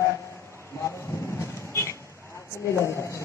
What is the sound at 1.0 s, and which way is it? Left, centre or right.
Vehicle, left.